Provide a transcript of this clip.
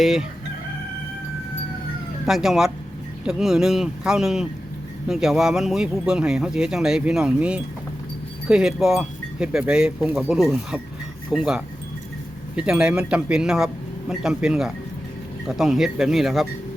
ต่างจังหวัดจักมื้อหนึ่งคราวหนึ่งเนื่องจากว่ามันบ่มีผู้เบิ่งให้เฮาสิเฮ็ดจั่งใดพี่น้องมี เคยเฮ็ดบ่เฮ็ดแบบใดผมก็บ่รู้นะครับ ผมก็ เฮ็ดจั่งใดมันจำเป็นนะครับ มันจำเป็นก็ต้องเฮ็ดแบบนี้แหละครับ